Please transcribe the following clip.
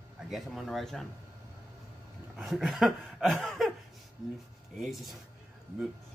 I guess I'm on the right channel. It's just.